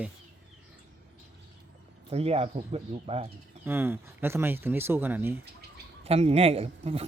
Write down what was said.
ภรรยาผมก็อยู่บ้าน แล้วทำไมถึงได้สู้ขนาดนี้ ทำยังไง